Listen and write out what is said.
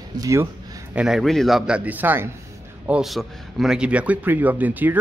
View, and I really love that design. Also, I'm gonna give you a quick preview of the interior.